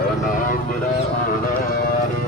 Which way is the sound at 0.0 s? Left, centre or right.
Left.